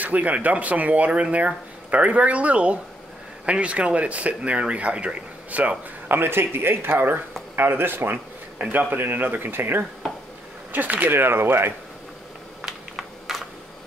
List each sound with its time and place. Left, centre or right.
0.0 s speech: right
6.0 s speech: right
10.7 s speech: right
11.1 s speech: right
12.6 s a sound: centre